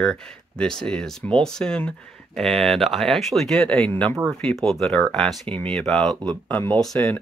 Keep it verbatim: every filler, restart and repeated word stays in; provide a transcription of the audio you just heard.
This is Molson, and I actually get a number of people that are asking me about uh, Molson.